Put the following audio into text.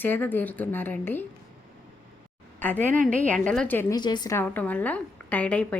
సేద తీరుతున్నారండి. అదేనండి, ఎండలో జర్నీ చేసి రావటం వల్ల టైర్డ్ అయిపోయి.